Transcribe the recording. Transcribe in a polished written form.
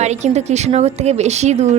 বাড়ি কিন্তু কৃষ্ণনগর থেকে বেশি দূর।